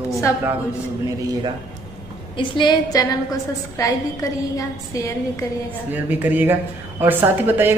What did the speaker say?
सब ब्लॉग में जरूर बने रहिएगा। इसलिए चैनल को सब्सक्राइब भी करिएगा, शेयर भी करिएगा, शेयर भी करिएगा और साथ ही बताइएगा।